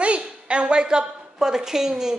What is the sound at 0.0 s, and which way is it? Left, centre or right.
A woman's voice, right.